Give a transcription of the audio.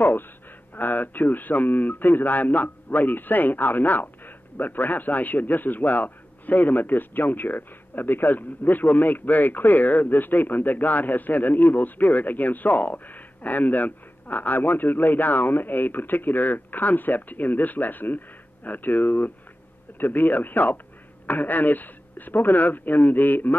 Close to some things that I am not really saying out and out, but perhaps I should just as well say them at this juncture, because this will make very clear this statement that God has sent an evil spirit against Saul. And I want to lay down a particular concept in this lesson to be of help, and it's spoken of in the